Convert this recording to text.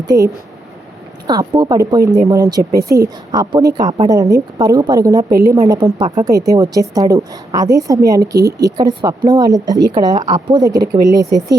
అయితే అప్పు పడిపోయిందేమోనని చెప్పేసి అప్పుని కాపాడాలని పరుగు పరుగున పెళ్లి మండపం పక్కకైతే వచ్చేస్తాడు. అదే సమయానికి ఇక్కడ స్వప్న వాళ్ళ ఇక్కడ అప్పు దగ్గరికి వెళ్ళేసేసి.